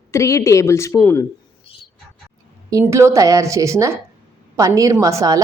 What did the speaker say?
3 table spoon. ఇంట్లో తయారు చేసిన పన్నీర్ మసాలా.